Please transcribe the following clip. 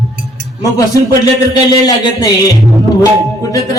मग बसून पडले तर काही लय लागत नाही. होय. कुठे तर.